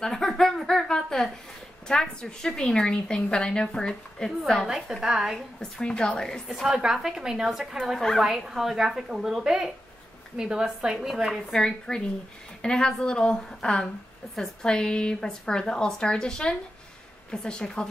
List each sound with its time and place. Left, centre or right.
0.0 s a sound: centre
1.9 s a woman's voice: centre
4.6 s a woman's voice: centre
5.6 s a woman's voice: centre
6.5 s a woman's voice: centre
11.5 s a woman's voice: centre